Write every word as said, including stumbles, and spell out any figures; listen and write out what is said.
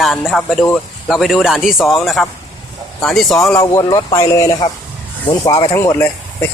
ด่านนะครับไปดูเราไปดูด่านที่สองนะครับ ด่านที่สองเราวนรถไปเลยนะครับวนขวาไปทั้งหมดเลยไป